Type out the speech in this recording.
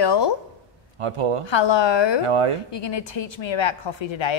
Hi, Paula. Hello. How are you? You're going to teach me about coffee today.